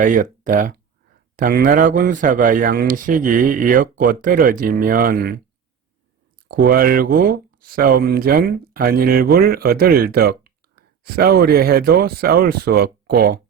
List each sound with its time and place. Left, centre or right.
0.0 s speech: right
6.6 s speech: right